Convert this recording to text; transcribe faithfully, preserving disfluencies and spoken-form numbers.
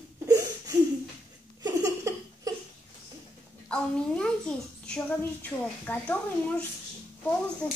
А у меня есть червячок, который может ползать.